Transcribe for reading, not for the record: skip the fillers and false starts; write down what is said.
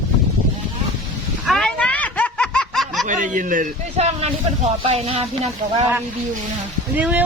อะไรนะ ไม่ค่อยได้ยินเลย ชื่อช่องนั้นที่เป็นขอไปนะคะพี่นัทบอกว่ารีวิวนะคะ รีวิว